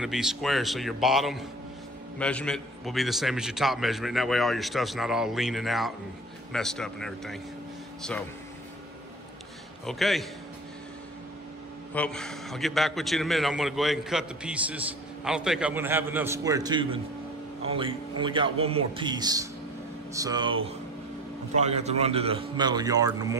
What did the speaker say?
To be square, so your bottom measurement will be the same as your top measurement, and that way all your stuff's not all leaning out and messed up and everything. So, okay. Well, I'll get back with you in a minute. I'm gonna go ahead and cut the pieces. I don't think I'm gonna have enough square tubing. I only got one more piece, so I'm probably gonna have to run to the metal yard in the morning.